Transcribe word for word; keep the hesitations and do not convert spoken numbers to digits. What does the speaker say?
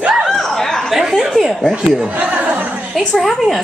Well, thank you. Thank you. Thanks for having us.